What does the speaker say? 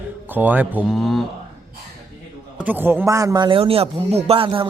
ขอให้ผม เจ้าของบ้านมาแล้วเนี่ย ผมบุกบ้านทำ